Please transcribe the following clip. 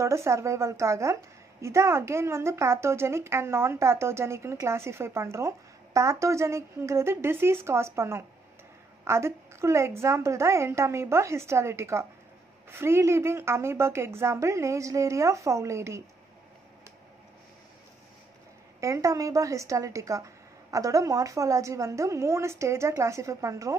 அதோட சர்வைவல்காக. இதை அகெயின் வந்து பேத்தோஜெனிக் அண்ட் நான் பேத்தோஜெனிக்னு கிளாஸிஃபை பண்ணுறோம். பேத்தோஜெனிக்ங்கிறது டிசீஸ் காஸ் பண்ணும். அதுக்குள்ள எக்ஸாம்பிள் தான் என்டாமீபா histolytica. Free living அமீபாக்கு example நேஜ்லேரியா ஃபவுலேரி. என்டாமீபா histolytica அதோட மார்ஃபாலஜி வந்து 3 ஸ்டேஜாக கிளாஸிஃபை பண்ணுறோம்.